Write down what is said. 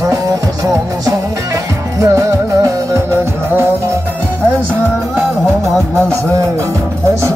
Kız olsun, ne ne ne ne can. Esmerler homarlası.